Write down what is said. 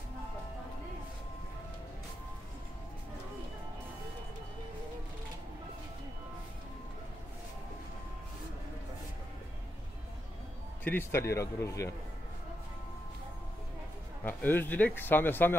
300 лира, друзья. А Özdilek самые.